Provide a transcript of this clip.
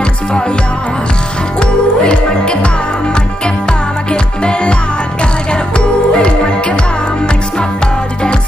For ya. Ooh, ma che va, ma che va, ma che bella. Gotta get ooh, ma che va, makes my body dance.